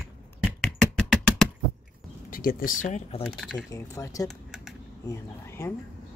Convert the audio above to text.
To get this side, I like to take a flat tip and a hammer.